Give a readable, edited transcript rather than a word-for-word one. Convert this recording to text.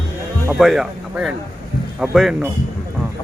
ಅಬ್ಬಯ್ಯ. ಅಬ್ಬಯ್ಯ ಹಣ್ಣು. ಅಬ್ಬಯ್ಯ ಹಣ್ಣು. ಹಾಂ.